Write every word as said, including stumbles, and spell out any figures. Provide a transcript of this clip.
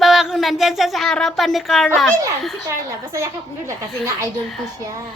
Bawa kung nandyan siya sa harapan ni Carla. Okay lang si Carla. Basta yakap ko na kasi nga idol ko siya.